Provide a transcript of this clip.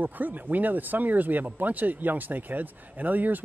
Recruitment. We know that some years we have a bunch of young snakeheads and other years